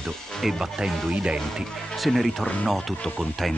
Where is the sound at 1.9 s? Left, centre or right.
Centre.